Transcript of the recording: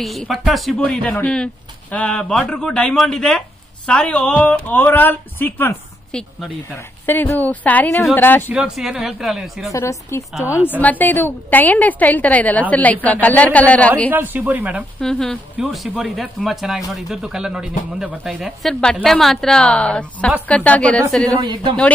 ಪಕ್ಕಾ ಶಿಬೋರಿ ಇದೆ ನೋಡಿ. ಬಾರ್ಡರ್ಗೂ ಡೈಮಂಡ್ ಇದೆ. ಸಾರಿ over all sequence ನೋಡಿ ಈ ತರ. ಸರ್, ಇದು ಸ್ಯಾರಿನೇ ಒಂಥರ ಶಿರೋಕ್ಸಿ ಏನು ಹೇಳ್ತೀರಲ್ಲ, ಸ್ವರೋವ್ಸ್ಕಿ ಸ್ಟೋನ್ಸ್. ಮತ್ತೆ ಇದು tie and style ತರ ಇದೆಲ್ಲ sir, like colour colour ಆಗಿ. Original shibori madam, pure shibori ಇದೆ, ತುಂಬಾ ಚೆನ್ನಾಗಿ ನೋಡಿ. ಇದ್ರದ್ದು ಕಲರ್ ನೋಡಿ ನಿಮ್ ಮುಂದೆ ಬರ್ತಾ ಇದೆ. ಸರ್, ಬಟ್ಟೆ ಮಾತ್ರ ಸಖತ್ತಾಗಿದೆ ಸರ್ ಇದು ನೋಡಿ.